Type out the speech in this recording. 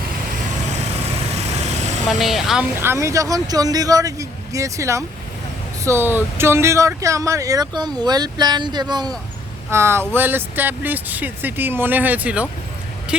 মানে আমি যখন চণ্ডীগড় গিয়েছিলাম, সো চণ্ডীগড়কে আমার এরকম ওয়েল প্ল্যান্ড এবং well established city মনে হয়েছিল। ঠিক।